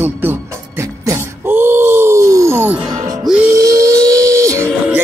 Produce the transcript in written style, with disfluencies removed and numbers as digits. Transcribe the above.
Ooh, wee.